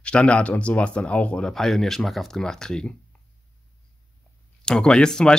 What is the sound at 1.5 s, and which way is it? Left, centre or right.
Speech, centre.